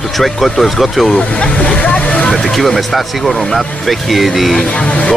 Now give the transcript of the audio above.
Човек, който е сготвил на такива места сигурно над 2000.